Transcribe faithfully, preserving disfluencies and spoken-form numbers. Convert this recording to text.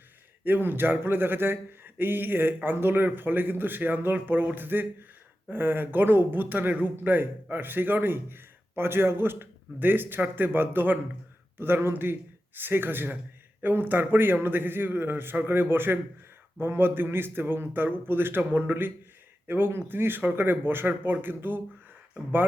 এবং যার ফলে দেখা যায় এই আন্দোলনের ফলে কিন্তু সেই আন্দোলন পরবর্তীতে গণ অভ্যুত্থানের রূপ নেয়। আর সেই কারণেই পাঁচই আগস্ট দেশ ছাড়তে বাধ্য হন প্রধানমন্ত্রী শেখ হাসিনা। এবং তারপরেই আমরা দেখেছি সরকারে বসেন মোহাম্মদ ইউনূস এবং তার উপদেষ্টা মণ্ডলী, এবং তিনি সরকারে বসার পর কিন্তু।